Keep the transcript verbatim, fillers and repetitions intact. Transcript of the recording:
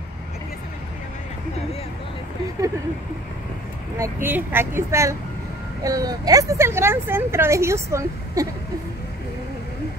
Aquí, aquí está el, el, este es el gran centro de Houston.